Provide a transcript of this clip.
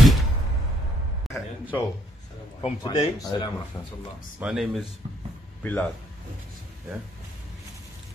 So, from today, my name is Bilal. Yeah.